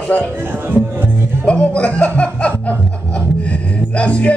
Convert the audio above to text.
Vamos para la.